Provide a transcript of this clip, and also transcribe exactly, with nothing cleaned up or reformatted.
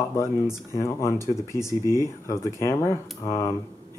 Buttons onto the P C B of the camera. Um,